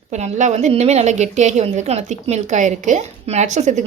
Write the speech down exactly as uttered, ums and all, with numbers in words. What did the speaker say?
இப்போ நல்லா வந்து இன்னுமே நல்லா கெட்டியாகி வந்திருக்கு. நல்லா திக் மில்காக இருக்குது. நம்ம நட்ஸும் சேர்த்து.